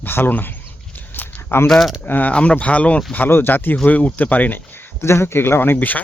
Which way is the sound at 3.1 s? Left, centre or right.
Left.